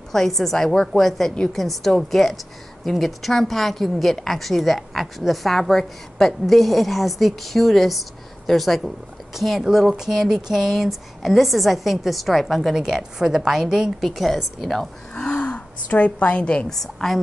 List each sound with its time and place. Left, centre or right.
0.1 s a woman's voice: centre
14.0 s a woman's voice: centre
15.4 s a woman's voice: left
16.6 s a woman's voice: centre